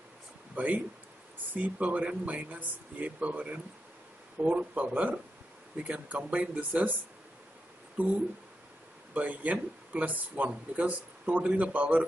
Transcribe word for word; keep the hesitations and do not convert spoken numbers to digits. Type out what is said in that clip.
By c power n minus a power n whole power, we can combine this as two by n plus one, because totally the power.